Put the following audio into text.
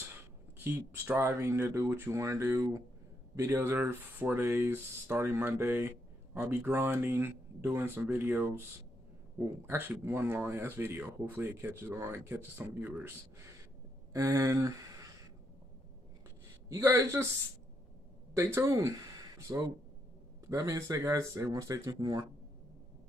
Keep striving to do what you want to do. Videos every 4 days, starting Monday. I'll be grinding, doing some videos. Well, actually one long ass video. Hopefully it catches on and catches some viewers. And you guys just stay tuned. So that being said, guys, everyone stay tuned for more.